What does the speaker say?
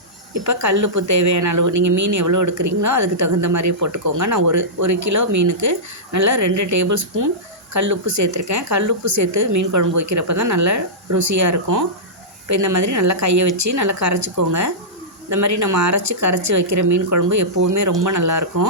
இப்போ கல்லுப்பு தேவையான அளவு, நீங்கள் மீன் எவ்வளோ எடுக்கிறீங்களோ அதுக்கு தகுந்த மாதிரி போட்டுக்கோங்க. நான் ஒரு கிலோ மீனுக்கு நல்லா 2 டேபிள் ஸ்பூன் கல்லுப்பு சேர்த்துருக்கேன். கல்லுப்பு சேர்த்து மீன் குழம்பு வைக்கிறப்ப தான் நல்லா ருசியாக இருக்கும். இப்போ இந்த மாதிரி நல்லா கையை வச்சு நல்லா கரைச்சிக்கோங்க. இந்த மாதிரி நம்ம அரைச்சி கரைச்சி வைக்கிற மீன் குழம்பு எப்போவுமே ரொம்ப நல்லாயிருக்கும்.